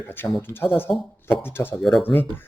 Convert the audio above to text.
같이 한번 좀 찾아서 덧붙여서 여러분이.